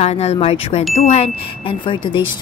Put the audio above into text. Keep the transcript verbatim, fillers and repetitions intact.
Channel Marge Kwentuhan, and for today's